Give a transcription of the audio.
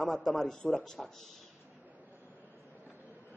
આમાં તમારી સુરક્ષા છે.